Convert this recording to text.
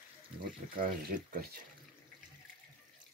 Вот такая жидкость.